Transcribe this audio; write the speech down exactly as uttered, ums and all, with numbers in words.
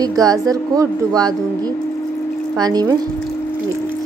गाजर को डुबा दूंगी पानी में। ये देखिए।